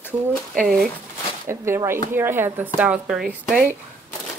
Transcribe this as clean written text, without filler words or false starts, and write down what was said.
2 eggs. And then right here I have the Salisbury steak.